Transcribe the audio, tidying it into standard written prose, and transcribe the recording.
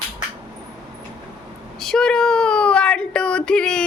শুরু। 1 2 3।